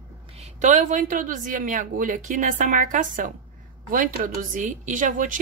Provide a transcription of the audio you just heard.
Então, eu vou introduzir a minha agulha aqui nessa marcação. Vou introduzir e já vou tirar.